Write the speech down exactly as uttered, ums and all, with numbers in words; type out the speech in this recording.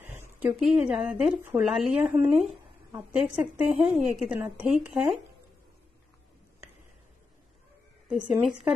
क्योंकि ये ज़्यादा देर फुला लिया हमने। आप देख सकते हैं ये कितना थिक है। तो इसे मिक्स कर।